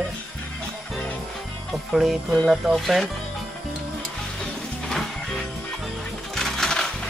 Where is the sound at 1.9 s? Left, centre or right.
Centre.